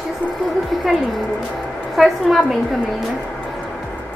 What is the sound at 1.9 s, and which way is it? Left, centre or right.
Speech, centre.